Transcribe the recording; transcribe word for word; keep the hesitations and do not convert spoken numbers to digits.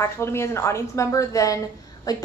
Impactful to me as an audience member than like.